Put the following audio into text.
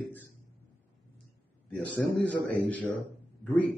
The assemblies of Asia greet.